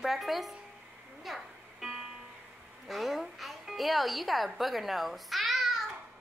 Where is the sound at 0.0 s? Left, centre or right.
Centre.